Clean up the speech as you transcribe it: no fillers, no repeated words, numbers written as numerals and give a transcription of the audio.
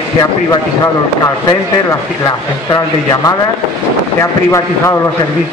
Se ha privatizado el call center, la central de llamadas, se ha privatizado los servicios.